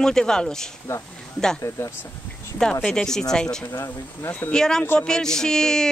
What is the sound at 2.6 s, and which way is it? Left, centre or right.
Speech, centre.